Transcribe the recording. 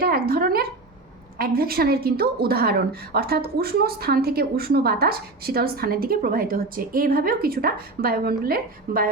এক ধরনের অ্যাডভেকশনের কিন্তু উদাহরণ, অর্থাৎ উষ্ণ স্থান থেকে উষ্ণ বাতাস শীতল স্থানের দিকে প্রবাহিত হচ্ছে। এইভাবেও কিছুটা বায়ুমণ্ডলের